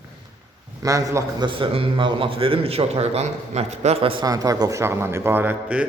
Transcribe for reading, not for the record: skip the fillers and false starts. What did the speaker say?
Mənzil haqqında sizə ümumi məlumat verim. İki otaqdan, mətbəx və sanitar qovşağından ibarətdir.